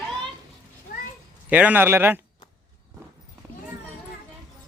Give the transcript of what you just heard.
ఏడున్నారు లేరా?